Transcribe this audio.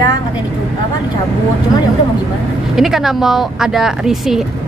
Katanya dicabut, cuman ya udah mau gimana. Ini karena mau ada risih.